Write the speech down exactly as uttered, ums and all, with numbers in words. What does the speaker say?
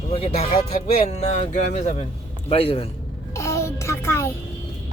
তোমরা কি ঢাকায় থাকবেন না গ্রামে যাবেন, বাড়ি যাবেন? এই ঢাকায়।